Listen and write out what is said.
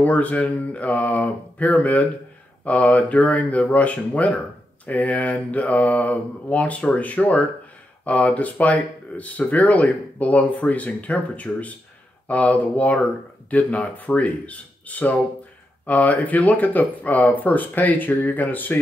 Burazin pyramid during the Russian winter. And long story short, despite severely below freezing temperatures, the water did not freeze. So if you look at the first page here, you're going to see